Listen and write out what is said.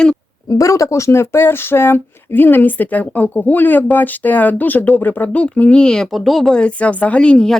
Беру також не вперше, він не містить алкоголю, як бачите, дуже добрий продукт, мені подобається, взагалі ніяких.